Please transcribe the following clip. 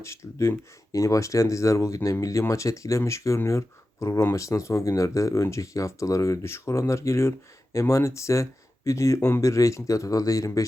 Dün yeni başlayan diziler bugün de milli maç etkilemiş görünüyor. Program açısından son günlerde önceki haftalara göre düşük oranlar geliyor. Emanet ise 1.11 reytingle totalde 25.